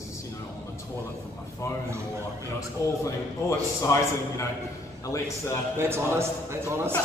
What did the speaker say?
You know, on the toilet from my phone, or, you know, it's all exciting, you know, Alexa. That's honest. That's honest.